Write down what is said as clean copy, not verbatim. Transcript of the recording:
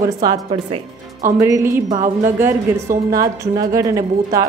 વરસાદ પડશે. અમરેલી, ભાવનગર, ગીર સોમનાથ, જૂનાગઢ અને